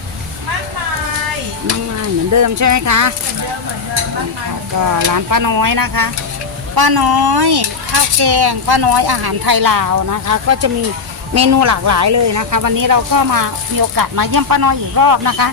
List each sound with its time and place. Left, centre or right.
2.3 s speech: right
5.1 s speech: right